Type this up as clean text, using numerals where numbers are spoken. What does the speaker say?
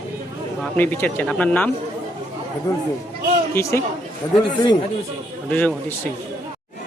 আপনি বিচার চান। আপনার নাম? হেদুল সিং। কি সিং? হেদুল সিং। হরিশ সিং।